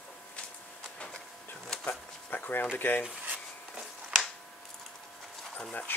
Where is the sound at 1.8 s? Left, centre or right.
Left.